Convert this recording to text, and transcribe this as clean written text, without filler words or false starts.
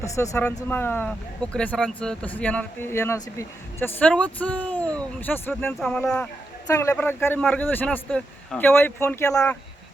तसं सरांचं कोकरे सरांचं, तसंच NRCPच्या सर्वच शास्त्रज्ञांचं आम्हाला चांगल्या प्रकारे मार्गदर्शन असतं. केव्हाही फोन केला.